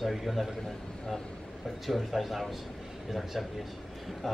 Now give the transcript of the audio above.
So you're never going to, like 200,000 hours is like 7 years.